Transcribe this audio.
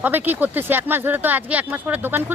কবে কি করতেছি? এক মাস ধরে তো, আজকে এক মাস পরে দোকান।